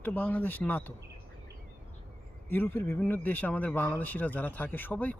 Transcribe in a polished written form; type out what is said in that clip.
এটা বাংলাদেশ না তো। ইউরোপের বিভিন্ন দেশে আমাদের বাংলাদেশিরা যারা থাকে সবাই।